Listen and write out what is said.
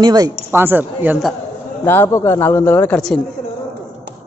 Bye sponsor. ఇదంతా దాదాపు ఒక 400 వరకు ఖర్చు అయింది.